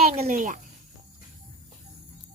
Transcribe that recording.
งกันเลยอ่ะ